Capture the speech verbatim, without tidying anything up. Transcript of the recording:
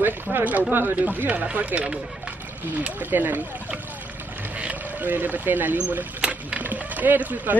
ဝဲခါကဘာဒီဘီလာခွကဲလာမို့ပတဲနာလီဝဲပတဲနာလီမိုလေအဲတခွေက။